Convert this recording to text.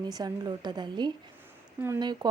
ಸಣ್ಣ ಲೋಟದಲ್ಲಿ. ನೀವು.